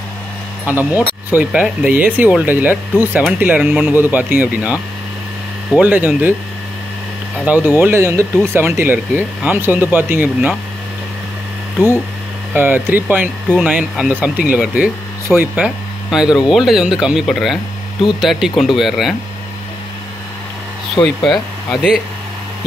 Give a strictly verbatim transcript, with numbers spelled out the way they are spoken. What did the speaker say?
அந்த mode. So இப்போ இந்த ஏசி வோல்டேஜில் டூ செவன்ட்டியில் ரன் பண்ணும்போது பார்த்தீங்க அப்படின்னா வோல்டேஜ் வந்து அதாவது வோல்டேஜ் வந்து டூ செவன்ட்டியில் இருக்குது. ஆம்ஸ் வந்து பார்த்தீங்க அப்படின்னா two three point two nine அந்த சம்திங்கில் வருது. ஸோ இப்போ நான் இதோட வோல்டேஜ் வந்து கம்மி பண்ணுறேன், டூ தேர்ட்டி கொண்டு போயிடுறேன். ஸோ இப்போ அதே.